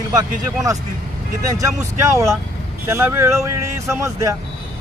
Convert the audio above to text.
बाकीचे कोण असतील, की त्यांच्या मुसक्या आवळा, त्यांना वेळोवेळी समज द्या.